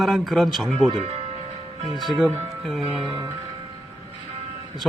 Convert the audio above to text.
그런 정보들 지금.